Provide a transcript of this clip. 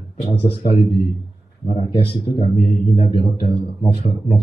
Terasa sekali di Marrakesh itu kami nginap di Hotel Novotel.